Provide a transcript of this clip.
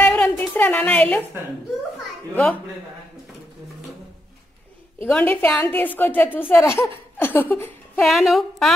ఎవరైనా తీసురా నాన్న, వెళ్ళు. ఇగోండి ఫ్యాన్ తీసుకొచ్చా, చూసారా ఫ్యాను.